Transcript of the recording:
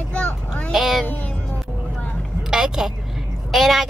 And okay. And I